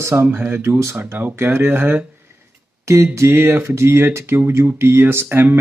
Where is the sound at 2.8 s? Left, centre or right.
Right.